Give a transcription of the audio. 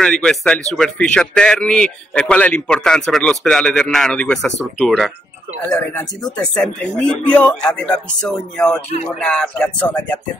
Di questa superficie a Terni, qual è l'importanza per l'ospedale ternano di questa struttura? Allora, innanzitutto è sempre il Nibbio, aveva bisogno di una piazzola di atterraggio.